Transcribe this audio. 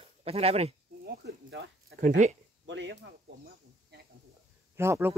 ไปทางใดปะนี่ งอขึ้นแต่ว่า ขึ้นพี่ บ่เลยเฮาก็ขวมเมื่อผมย้ายกับหัว รอบลง